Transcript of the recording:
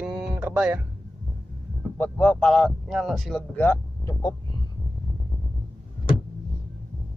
Rebah ya. Buat gua palanya masih lega, cukup.